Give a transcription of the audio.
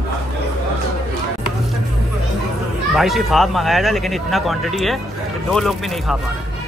भाई सिर्फ हाफ मंगाया था, लेकिन इतना क्वांटिटी है कि दो लोग भी नहीं खा पा रहे।